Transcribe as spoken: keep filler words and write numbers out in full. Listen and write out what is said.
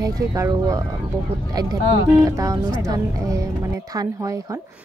ঐতিহাসিক আৰু বহুত আধ্যাত্মিক এটা অনুষ্ঠান, মানে থান হয় এইখন।